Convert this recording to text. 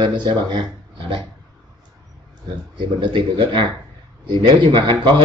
Nó sẽ bằng A ở đây. Thì mình đã tìm được SA. Thì nếu như mà anh có.